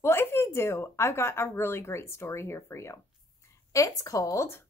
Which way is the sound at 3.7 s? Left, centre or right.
Left.